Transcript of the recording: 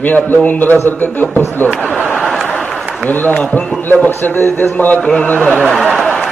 मी आपल्या उंदरासारखं गप बसलो होतो. म्हणलं आपण कुठल्या पक्षात आहे तेच मला कळणं झालं.